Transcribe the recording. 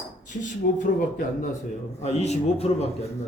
75%밖에 안 나서요. 아, 25%밖에 안 나.